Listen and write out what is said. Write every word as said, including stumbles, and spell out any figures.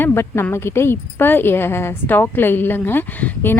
But நம்மக்கிட்ட இப்போ ஸ்டாக்கில் இல்லைங்க. ஏன்னா.